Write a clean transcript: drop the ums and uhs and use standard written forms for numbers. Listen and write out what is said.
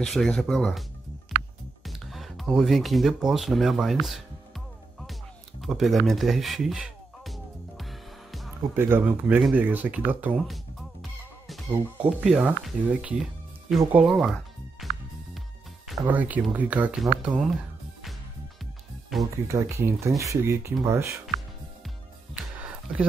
Transferência para lá. Então, vou vir aqui em depósito na minha Binance. Vou pegar minha TRX. Vou pegar meu primeiro endereço aqui da Tron. Vou copiar ele aqui e vou colar lá. Agora aqui, eu vou clicar aqui na Tron, né? Vou clicar aqui em transferir aqui embaixo. Aqui